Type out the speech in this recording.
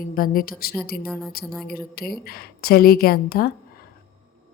ಬಂದಿದ ತಕ್ಷಣ ತಿನ್ನೋಣ, ಚೆನ್ನಾಗಿರುತ್ತೆ ಚಳಿಗೆ ಅಂತ.